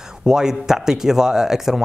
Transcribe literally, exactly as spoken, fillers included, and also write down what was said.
وايد تعطيك اضاءه أكثر.